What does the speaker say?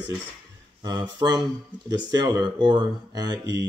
From the seller, or i.e.